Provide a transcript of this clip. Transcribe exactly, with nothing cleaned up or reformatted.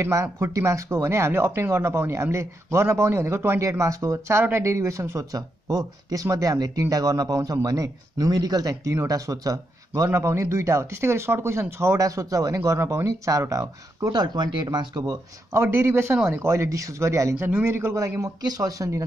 मा फोर्टी मार्क्सको भने हामीले अब्टेन गर्न पाउने, हामीले गर्न पाउने भनेको ट्वेन्टी एट मार्क्सको। चारवटा डेरिभेसन सोध्छ हो, त्यसमध्ये हामीले तिनवटा गर्न पाउँछौँ भने न्युमेरिकल चाहिँ तिनवटा सोध्छ, गर्न पाउने दुईवटा हो। त्यस्तै गरी सर्ट क्वेसन छवटा सोध्छ भने गर्न पाउने चारवटा हो। Total twenty at मार्क्सको भयो। अब डेरिभेसन भनेको अहिले डिस्कस गरिहालिन्छ। न्युमेरिकलको लागि म के सजेसन दिन।